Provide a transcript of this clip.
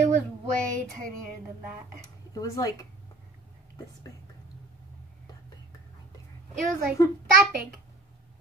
It was way tinier than that. It was like this big. That big right there. It was like that big.